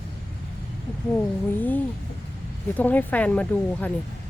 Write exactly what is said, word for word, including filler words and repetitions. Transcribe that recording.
โอ้โหเดี๋ยวต้องให้แฟนมาดูค่ะเนี่ย